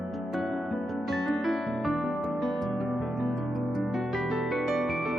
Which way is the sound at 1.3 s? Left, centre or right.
Centre.